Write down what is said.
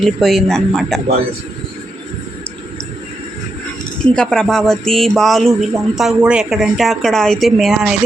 వెళ్ళిపోయింది అనమాట. ఇంకా ప్రభావతి, బాలు వీళ్ళంతా కూడా ఎక్కడంటే అక్కడ అయితే మీనానైతే.